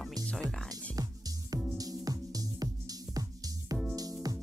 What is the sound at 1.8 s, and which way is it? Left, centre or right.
Music, right.